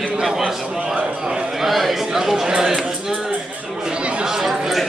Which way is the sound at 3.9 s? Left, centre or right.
Right.